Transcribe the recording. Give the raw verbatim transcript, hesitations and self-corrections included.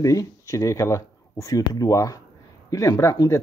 Aí, tirei aquela, o filtro do ar. E lembrar um detalhe.